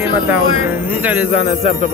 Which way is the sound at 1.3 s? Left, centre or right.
Left.